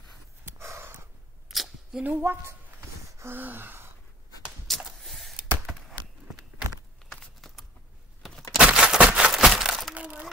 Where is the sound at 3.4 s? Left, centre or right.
Right.